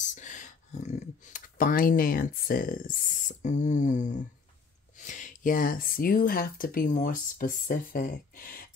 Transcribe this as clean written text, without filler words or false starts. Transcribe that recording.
Finances. Yes, you have to be more specific.